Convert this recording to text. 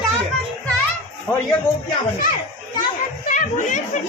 और ये गोपियां बनी।